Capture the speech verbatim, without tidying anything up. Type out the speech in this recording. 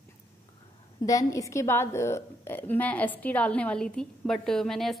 Then इसके बाद मैं एस टी डालने वाली थी, बट मैंने एस।